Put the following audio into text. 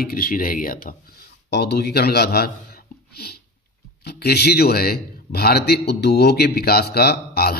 कृषि रह गया था। औद्योगिकरण का आधार कृषि जो है भारतीय उद्योगों के विकास का आधार।